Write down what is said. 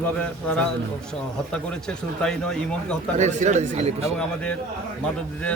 তারা হত্যা করেছে। শুধু তাই নয়, ইমনকে হত্যা করেছে এবং আমাদের মাধবদীতে।